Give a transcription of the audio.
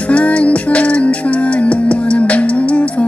Trying, trying, trying, I wanna move on.